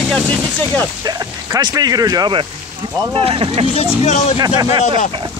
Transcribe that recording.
Çeker, 8 çeker. Kaç beygir ölüyor abi? Vallahi yüze çıkıyor herhalde bizden beraber.